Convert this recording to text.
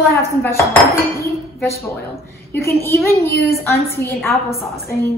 I have some vegetable oil. You can even use unsweetened applesauce. I mean,